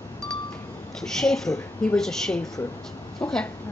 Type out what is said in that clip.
Schaefer. He was a Schaefer. Okay.